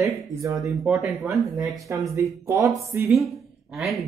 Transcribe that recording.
Is one of the important one. Next comes the corpse sieving and